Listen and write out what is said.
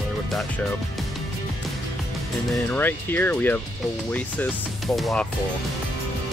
With that show. And then right here we have Oasis Falafel.